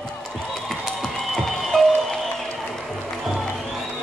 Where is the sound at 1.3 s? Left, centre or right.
Centre.